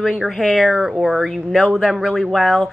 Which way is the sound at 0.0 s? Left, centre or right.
Centre.